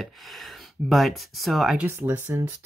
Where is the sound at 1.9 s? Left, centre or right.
Right.